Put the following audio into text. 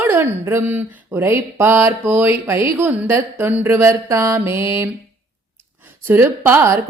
ஒன்றும் உரைப்பார் போய் வைகுந்தத் தொன்றுவர் தாமே. சுருப்பார்.